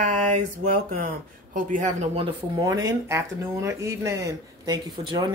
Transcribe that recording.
Guys, welcome. Hope you're having a wonderful morning, afternoon, or evening. Thank you for joining.